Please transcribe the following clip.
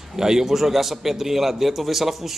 E aí eu vou jogar essa pedrinha lá dentro, ver se ela funciona.